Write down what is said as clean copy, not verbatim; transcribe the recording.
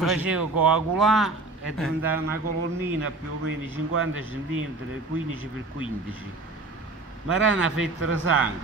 Facevo coagulare e diventava una colonnina più o meno 50 cm, 15 x 15. Ma era una fetta di sangue.